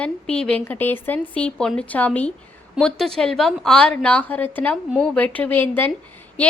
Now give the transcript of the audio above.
P. Venkatesan, C. Ponnusamy, Muthuselvam, R. Nagaratnam, Mu. Vetriventhan, A.